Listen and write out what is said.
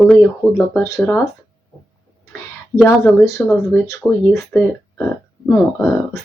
Коли я худла перший раз, я залишила звичку їсти, ну,